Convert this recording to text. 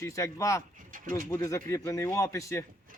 62, плюс буде закріплений в описі.